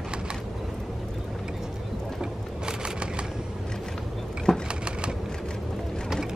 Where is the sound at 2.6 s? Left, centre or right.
Centre.